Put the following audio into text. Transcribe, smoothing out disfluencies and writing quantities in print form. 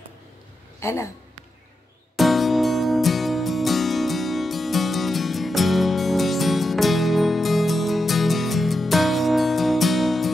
أنا.